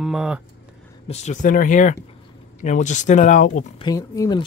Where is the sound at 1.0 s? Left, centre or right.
Left.